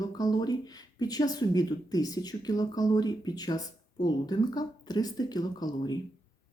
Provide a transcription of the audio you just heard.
Ккал, під час обіду 1000 ккал, під час полуденка 300 ккал.